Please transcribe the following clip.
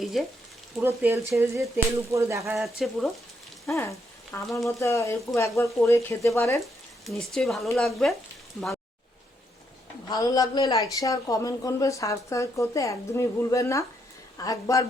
এই যে পুরো তেল ছেড়ে দিয়ে তেল উপরে দেখা যাচ্ছে পুরো। হ্যাঁ, আমার মতো এরকম একবার করে খেতে পারেন, নিশ্চয়ই ভালো লাগবে। ভালো লাগলে like, share, comment করবে, সাবস্ক্রাইব করতে একদমই ভুলবেন না। একবার।